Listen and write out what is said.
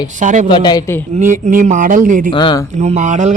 సరే బ్రో, నీ మోడల్ నీది, నువ్వు మోడల్.